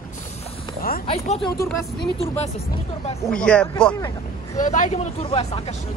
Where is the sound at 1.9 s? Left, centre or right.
Left.